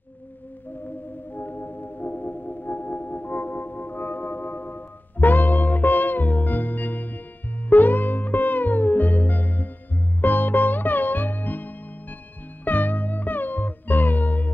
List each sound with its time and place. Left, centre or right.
0.8 s music: left